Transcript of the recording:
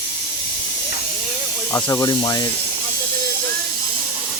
আশা করি মায়ের।